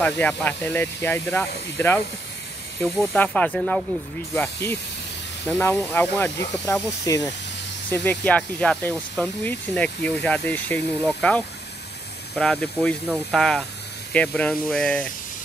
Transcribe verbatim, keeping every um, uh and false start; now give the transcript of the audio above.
Fazer a parte elétrica e a hidráulica. Eu vou estar fazendo alguns vídeos aqui, dando alguma dica para você, né? Você vê que aqui já tem uns conduítes, né? Que eu já deixei no local, para depois não tá quebrando é,